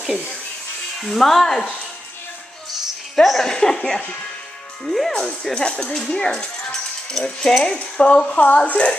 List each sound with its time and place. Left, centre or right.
1.0 s speech: centre
3.2 s a woman's voice: centre; by 8.9 s left